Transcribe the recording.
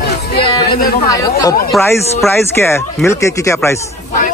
और प्राइस क्या है मिल्क केक की? क्या प्राइस?